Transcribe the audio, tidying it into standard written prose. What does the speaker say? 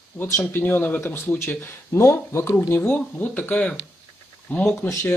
Вот шампиньона в этом случае. Но вокруг него вот такая мокнущая